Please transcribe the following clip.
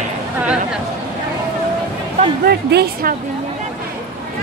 Pag birthday, sabi niya.